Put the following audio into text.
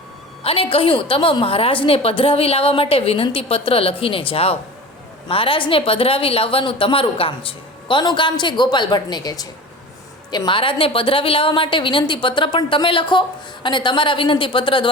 અને કહ્યું, તમે મહારાજને પધરાવી લાવવા માટે વિનંતી પત્ર લખીને જાઓ. મહારાજને પધરાવી લાવવાનું તમારું કામ છે. કોનું કામ છે? ગોપાલ ભટ્ટને કહે છે કે મહારાજને પધરાવી લાવવા માટે વિનંતી પત્ર પણ તમે લખો અને તમારા વિનંતી પત્ર દ્વારા.